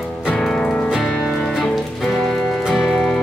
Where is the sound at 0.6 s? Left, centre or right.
Centre.